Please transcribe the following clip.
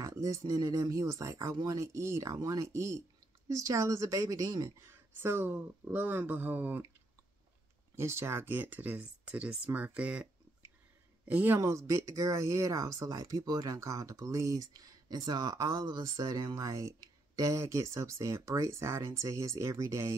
Listening to them, he was like, I want to eat. I want to eat. This child is a baby demon. So lo and behold, this child get to this Smurfette, and he almost bit the girl head off. So like people done called the police. And so all of a sudden, like, dad gets upset, breaks out into his everyday.